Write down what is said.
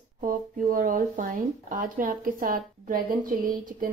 Hope you are all fine. आज मैं आपके साथ dragon chilli chicken.